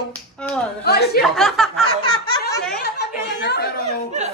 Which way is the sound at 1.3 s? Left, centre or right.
Centre.